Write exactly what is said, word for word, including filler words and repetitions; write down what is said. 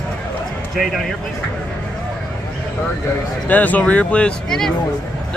Jay, down here, please. Sorry, guys. Dennis, over here, please. Dennis.